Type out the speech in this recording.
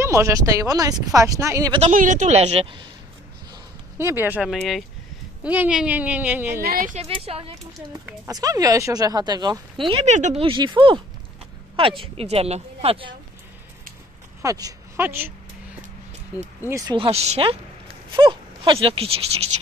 Nie możesz tej, ona jest kwaśna i nie wiadomo, ile tu leży. Nie bierzemy jej. Nie, nie, nie, nie, nie, nie, nie. Ale się wiesz, orzech możemy zjeść. A skąd wziąłeś orzecha tego? Nie bierz do buzi, fu! Chodź, idziemy. Chodź. Chodź, chodź. Nie słuchasz się? Fu! Chodź do kici, kici, kici.